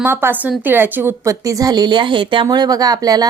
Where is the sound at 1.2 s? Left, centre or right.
Right.